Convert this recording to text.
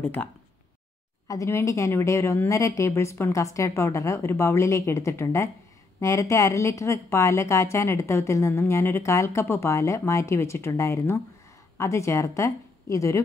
കൊടുക്കാം. അതിനുവേണ്ടി ഞാനിവിടെ ഒരു 1.5 table spoon custard powder ഒരു ബൗളിലേക്ക് എടുത്തിട്ടുണ്ട്. നേരത്തെ 1/2 ലിറ്റർ പാല് കാച്ചാനെടുത്തതിൽ നിന്നും ഞാനൊരു 1/4 കപ്പ് പാല് മാറ്റി വെച്ചിട്ടുണ്ടായിരുന്നു. അത് ചേർത്ത് ഇതൊരു